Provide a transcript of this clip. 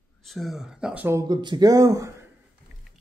So that's all good to go.